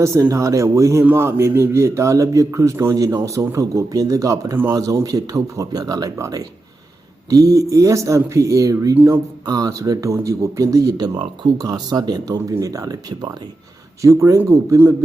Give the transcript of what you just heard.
ဆင်ထားတဲ့ဝေဟင်မှမြေပြင်ပစ်တာလတ်ပစ် cruise ဒုံးကျည်နောက်ဆုံးထုတ်ကိုပြင်သစ်ကပထမဆုံးဖြစ်ထုတ်ဖော်ပြသလိုက်ပါတယ်။ဒီ ASMPA Renov R ဆိုတဲ့ဒုံးကျည်ကိုပြင်သစ်ရေတပ်မှာခုခါစတင်အသုံးပြုနေတာလည်းဖြစ်ပါတယ်။ယူကရိန်းကိုပေးမ